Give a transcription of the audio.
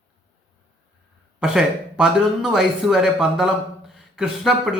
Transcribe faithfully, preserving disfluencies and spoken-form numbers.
പക്ഷേ പതിനൊന്ന് വയസ്സ് വരെ പന്തളം കൃഷ്ണപിള്ള.